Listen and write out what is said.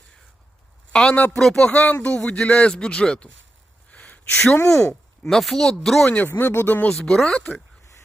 а на пропаганду виділяє з бюджету? Чому на флот дронів ми будемо збирати,